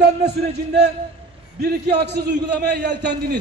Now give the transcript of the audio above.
Sürecinde bir iki haksız uygulamaya yeltendiniz.